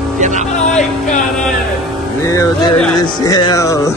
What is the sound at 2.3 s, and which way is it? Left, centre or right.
Music, centre.